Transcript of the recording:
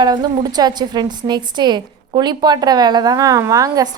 வேலை வந்து முடிச்சாச்சு ஃப்ரெண்ட்ஸ். நெக்ஸ்ட்டு குளிப்பாட்டுற வேலை தான். வாங்க.